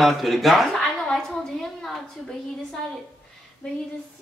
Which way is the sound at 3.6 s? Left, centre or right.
Centre.